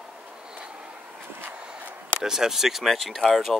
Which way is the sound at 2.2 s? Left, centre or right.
Centre.